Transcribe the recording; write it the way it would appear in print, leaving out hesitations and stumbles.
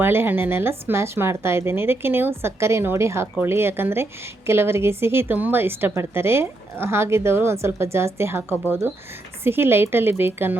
ಬಾಳೆಹಣ್ಣನ್ನೆಲ್ಲ smash ಮಾಡ್ತಾ ಇದ್ದೀನಿ. ಇದಕ್ಕೆ ನೀವು ಸಕ್ಕರೆ ನೋಡಿ ಹಾಕ್ಕೊಳ್ಳಿ, ಯಾಕಂದರೆ ಕೆಲವರಿಗೆ ಸಿಹಿ ತುಂಬ ಇಷ್ಟಪಡ್ತಾರೆ, ಹಾಗಿದ್ದವರು ಒಂದು ಸ್ವಲ್ಪ ಜಾಸ್ತಿ ಹಾಕೋಬೋದು. ಸಿಹಿ ಲೈಟಲ್ಲಿ ಬೇಕನ್ನೋ.